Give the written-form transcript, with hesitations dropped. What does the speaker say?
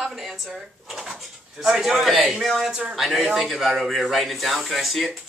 Have an answer. All right, do you have a female answer? I know you're thinking about it over here, writing it down. Can I see it?